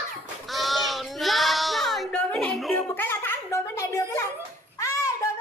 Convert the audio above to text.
Oh no. Rồi, đội bên này được một cái là thắng, đội bên này được cái là. Ê, đội.